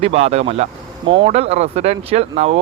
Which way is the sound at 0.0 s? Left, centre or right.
Right.